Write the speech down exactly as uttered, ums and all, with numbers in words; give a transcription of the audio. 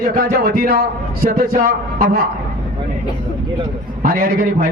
आयोजकांच्या वतीनं शतशः आभार. आणि या ठिकाणी.